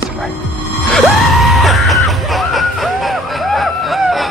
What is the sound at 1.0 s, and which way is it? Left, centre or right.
Music, centre.